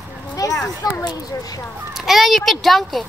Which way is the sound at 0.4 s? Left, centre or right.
Left.